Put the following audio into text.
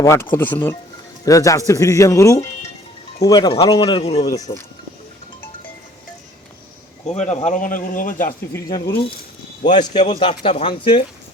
But কত সুন্দর। এটা জার্সি ফ্রিজিয়ান গরু, খুব একটা ভালো মানের গরু হবে দর্শক, খুব একটা ভালো মানের গরু হবে জার্সি ফ্রিজিয়ান গরু। বয়স কেবল দাঁতটা ভাঙছে।